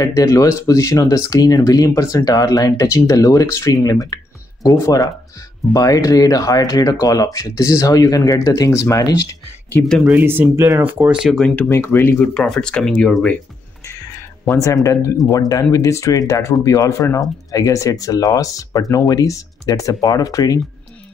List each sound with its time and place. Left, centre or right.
0.0 s speech: left
10.0 s speech: right
11.1 s speech: centre
11.3 s speech: centre
11.7 s speech: left
12.4 s speech: centre
13.8 s a sound: left
14.6 s speech: left